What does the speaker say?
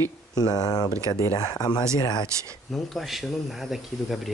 Não, brincadeira. A Maserati. Não tô achando nada aqui do Gabriel.